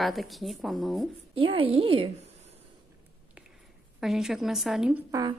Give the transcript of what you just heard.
Aqui com a mão. E aí, a gente vai começar a limpar.